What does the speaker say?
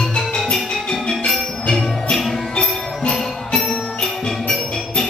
(no speech)